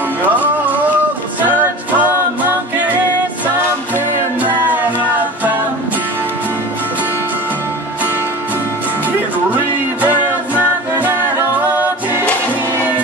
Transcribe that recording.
Oh, the search for monkey, something that I found. It reveals nothing at all.